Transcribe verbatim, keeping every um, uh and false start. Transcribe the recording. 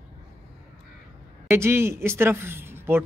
जी इस तरफ।